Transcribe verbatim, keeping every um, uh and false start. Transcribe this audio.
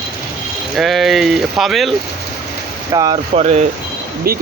এই পাবেল, তারপরে।